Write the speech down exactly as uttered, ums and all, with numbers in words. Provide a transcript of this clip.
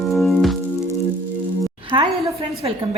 Hi, hello friends, welcome.